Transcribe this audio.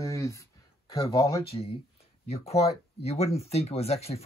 Curvology, you wouldn't think it was actually